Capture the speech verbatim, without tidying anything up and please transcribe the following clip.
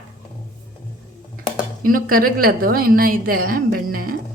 ಇನ್ನು ಕರಗ್ಲದು, ಇನ್ನೂ ಇದೆ ಬೆಣ್ಣೆ.